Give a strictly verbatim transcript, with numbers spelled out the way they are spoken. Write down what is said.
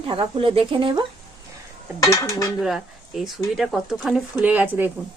ঢাকা খুলে দেখে নেব। দেখুন বন্ধুরা, এই সুজিটা কতখানি ফুলে গেছে দেখুন।